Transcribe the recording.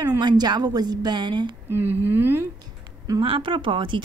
Non mangiavo così bene. Ma a proposito.